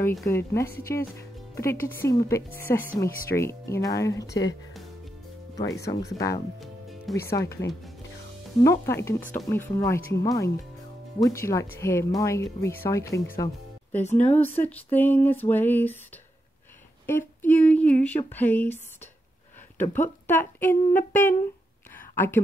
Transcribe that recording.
Good messages, but it did seem a bit Sesame Street, you know, to write songs about recycling. Not that it didn't stop me from writing mine. Would you like to hear my recycling song? There's no such thing as waste if you use your paste. Don't put that in the bin. I can